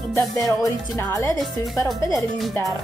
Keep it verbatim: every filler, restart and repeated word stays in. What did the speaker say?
Davvero originale. Adesso vi farò vedere l'interno.